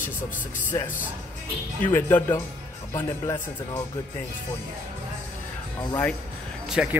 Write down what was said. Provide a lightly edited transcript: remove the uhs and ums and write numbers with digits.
Of success. Ire Dodo, abundant blessings and all good things for you. All right, check in.